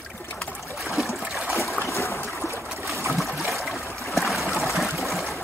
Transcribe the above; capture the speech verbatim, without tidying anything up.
(no speech)